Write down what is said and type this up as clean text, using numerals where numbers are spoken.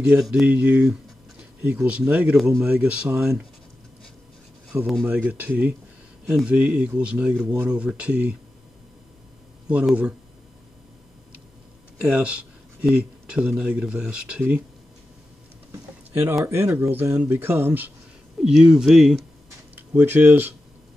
Get du equals negative omega sine of omega t, and v equals negative 1 over t, 1 over s e to the negative st. And our integral then becomes uv, which is